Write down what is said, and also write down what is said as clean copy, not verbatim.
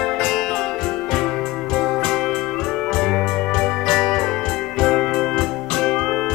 (no speech)